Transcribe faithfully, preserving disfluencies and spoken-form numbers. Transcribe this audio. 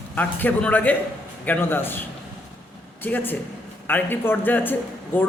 আক্ষেপ অনুরাগে জ্ঞানদাস। ঠিক আছে, আরেকটি পর্যায় আছে গৌড়।